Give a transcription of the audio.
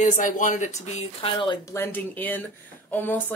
I wanted it to be kind of like blending in, almost.